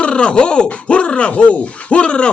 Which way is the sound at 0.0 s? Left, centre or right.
Left.